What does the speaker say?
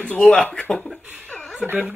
It's low alcohol. It's a good.